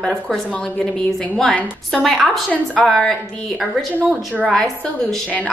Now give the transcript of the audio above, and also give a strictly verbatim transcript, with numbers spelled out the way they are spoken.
But of course I'm only gonna be using one. So my options are the Original Dry Solution.